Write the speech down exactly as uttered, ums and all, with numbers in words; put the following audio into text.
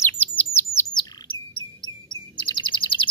(no speech)